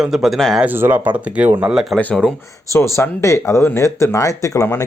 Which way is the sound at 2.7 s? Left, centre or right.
Left.